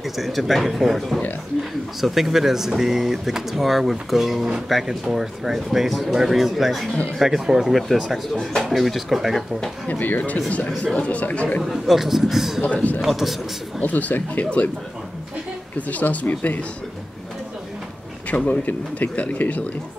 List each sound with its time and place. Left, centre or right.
0.2 s speech: centre
9.8 s speech: left
11.6 s a man's voice: centre
12.6 s speech: left
13.0 s speech: centre
13.8 s speech: left
15.9 s speech: left
18.3 s speech: left